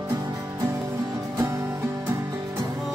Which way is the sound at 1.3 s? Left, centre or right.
Right.